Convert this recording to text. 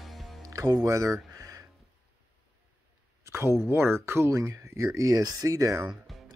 Cold weather, cold water cooling your ESC down.